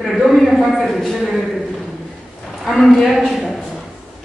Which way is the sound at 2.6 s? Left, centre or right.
Centre.